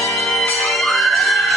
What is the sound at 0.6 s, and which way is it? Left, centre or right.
Music, centre.